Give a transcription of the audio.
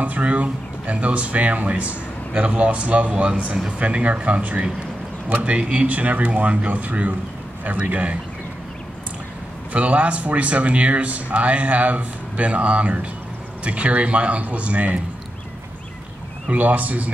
Through and those families that have lost loved ones in defending our country, what they each and every one go through every day. For the last 47 years, I have been honored to carry my uncle's name, who lost his